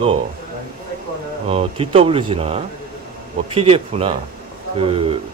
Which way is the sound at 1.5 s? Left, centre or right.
Right.